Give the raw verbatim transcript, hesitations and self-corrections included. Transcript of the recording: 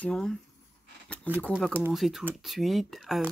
Du coup, on va commencer tout de suite.